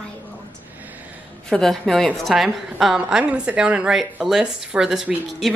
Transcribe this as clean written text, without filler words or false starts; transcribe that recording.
For the millionth time. I'm gonna sit down and write a list for this week.